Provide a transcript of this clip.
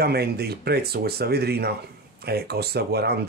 Ovviamente il prezzo questa vetrina costa 40.